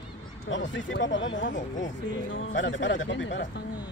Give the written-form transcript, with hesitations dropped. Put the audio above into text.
Vamos, sí, papá, vamos, vamos. Sí, no, párate, párate, papi, para.